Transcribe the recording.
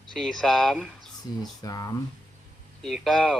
43 43 49.